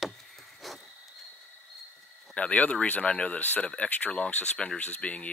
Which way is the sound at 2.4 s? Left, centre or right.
Left.